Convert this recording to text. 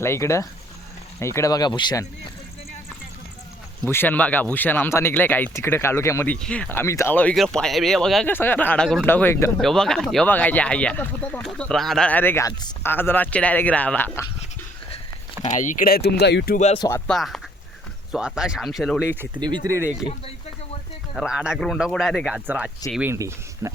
इकडं इकडं बघा भूषण, भूषण बघा, भूषण आमचा निघलाय काय तिकडे तालुक्यामध्ये. आम्ही चाललो इकडं, पाया बिया बघा कसा राडा करून टाकू एकदम. यो बघा, यो बघा, या या राडा. अरे गाच आज रातचे डायरेक्ट राडा. हा, इकडे तुमचा युट्यूबर स्वतः स्वतः श्यामशेलवले छत्री बित्री रेगे राडा करून टाकू डायरेक्ट आज रातचे भेंडी.